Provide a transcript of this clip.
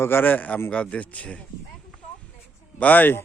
সহকারে আম গাছ দিচ্ছে। ভাই।